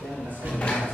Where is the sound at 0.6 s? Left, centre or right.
Centre.